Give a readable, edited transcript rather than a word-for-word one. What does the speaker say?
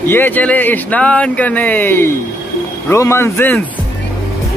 ये चले स्नान करने रोमन।